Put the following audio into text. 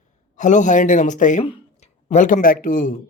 Hello, hi అండి, నమస్తే. Welcome back to